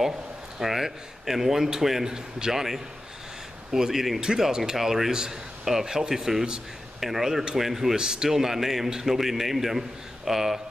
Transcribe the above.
All right, and one twin, Johnny, was eating 2,000 calories of healthy foods, and our other twin, who is still not named, nobody named him,